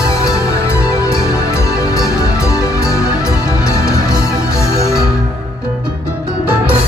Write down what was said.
(no speech)